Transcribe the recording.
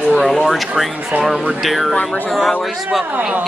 Or a large grain farm or dairy. Farmers and growers. Always welcoming.